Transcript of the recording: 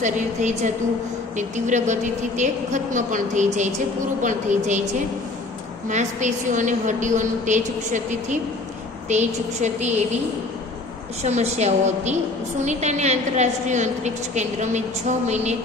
શરીર થઈ જતું ને તીવ્ર ગતિથી તે ખત્મ પણ થઈ જાય છે, પૂરું પણ થઈ જાય છે. માંસપેશીઓ અને હડ્ડીઓનું તેજ ક્ષતિ એવી સમસ્યાઓ હતી. સુનીતાને આંતરરાષ્ટ્રીય અંતરિક્ષ કેન્દ્ર में 6 મહિને.